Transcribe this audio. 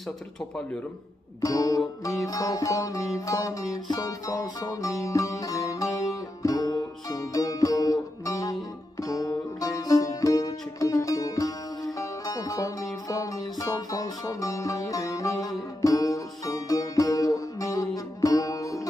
Satırı toparlıyorum. Do, mi, fa, fa, mi, fa, mi, sol, fa, sol, mi, mi, re, mi, do, sol, do, do, mi, do, re, si, do, çek, do, çek, do. Fa, fa, mi, fa, mi, sol, fa, sol, mi, mi, re, mi, do, sol, do, do, mi, do.